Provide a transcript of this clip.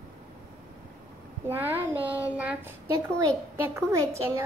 နာမယ်နာတခုတခုကျွန်